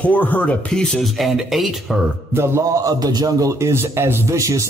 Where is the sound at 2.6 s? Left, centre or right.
Right.